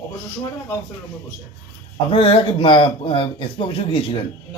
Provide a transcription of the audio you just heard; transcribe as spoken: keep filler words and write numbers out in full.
অবসর সময় না কাউন্সিলর রুমে বসে। আপনারা এর আগে এসপি অফিসে গিয়েছিলেন?